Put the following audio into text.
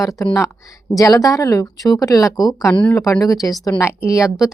పారుతున్న జలధారలు చూపులకు కన్నుల పండుగ చేస్తున్నాయి. ఈ అద్భుత.